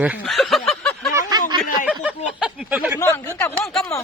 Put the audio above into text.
น้องงงเลยปลุกลูกน้องถึงกับงงกับหมอง